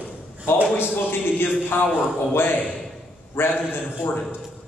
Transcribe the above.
Always looking to give power away rather than hoard it.